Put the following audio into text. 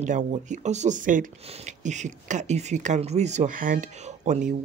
That word. He also said, if you can raise your hand on a